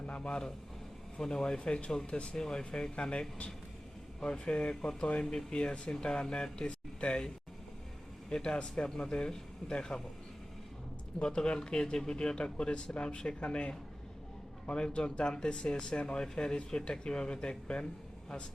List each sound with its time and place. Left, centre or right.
0.0 s a man's voice: left
1.1 s speech: centre
4.7 s speech: centre
4.9 s speech: left
5.2 s speech: centre
5.5 s speech: left
8.3 s speech: left
11.2 s speech: left
14.9 s speech: left